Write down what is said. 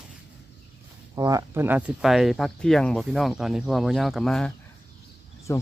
เพราะว่าเพิ่นอาจสิไปพักเที่ยงบ่พี่น้องตอนนี้เพราะว่าบ่ยาวกลับมา ช่วง